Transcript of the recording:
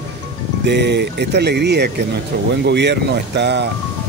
De esta alegría que nuestro buen gobierno está